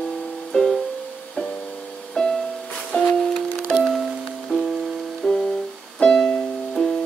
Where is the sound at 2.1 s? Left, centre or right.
Centre.